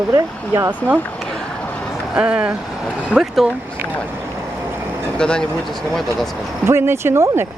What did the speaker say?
Добре, ясно. Ви хто? Снимать. Вот когда не будете снимать, тогда скажу. Ви не чиновник?